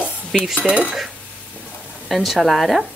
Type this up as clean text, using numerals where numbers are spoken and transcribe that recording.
Biefstuk. Een salade.